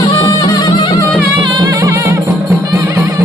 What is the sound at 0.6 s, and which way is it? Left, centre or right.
Music, left.